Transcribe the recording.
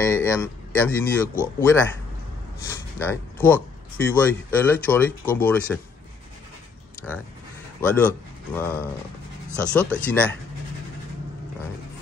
Engineer của USA. Đấy, thuộc Freeway Electronic Corporation. Đấy, và được sản xuất tại China. Đấy.